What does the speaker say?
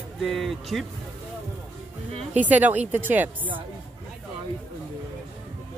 The chips. He said don't eat the chips. Yeah, it's fried and the.